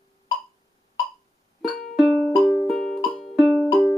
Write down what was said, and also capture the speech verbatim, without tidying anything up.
(no speech)